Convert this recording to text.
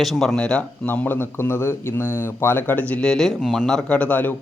ശേഷം പറഞ്ഞുതരാം. നമ്മൾ നിൽക്കുന്നത് ഇന്ന് പാലക്കാട് ജില്ലയിൽ മണ്ണാർക്കാട് താലൂക്ക്.